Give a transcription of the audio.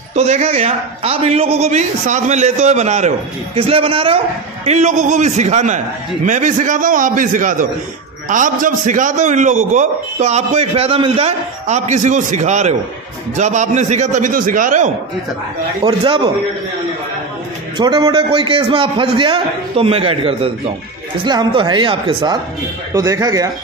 तो देखा गया आप इन लोगों को भी साथ में लेते हुए बना रहे हो। किस लिए बना रहे हो? इन लोगों को भी सिखाना है। मैं भी सिखाता हूँ, आप भी सिखाते हो। आप जब सिखाते हो इन लोगों को तो आपको एक फायदा मिलता है, आप किसी को सिखा रहे हो। जब आपने सीखा तभी तो सिखा रहे हो। जी सर। और जब छोटे मोटे कोई केस में आप फंस गया तो मैं गाइड कर देता हूँ, इसलिए हम तो है ही आपके साथ। तो देखा गया।